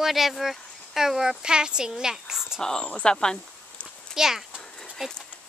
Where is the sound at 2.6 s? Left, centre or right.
Centre.